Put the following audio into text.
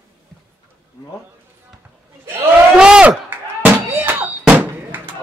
No.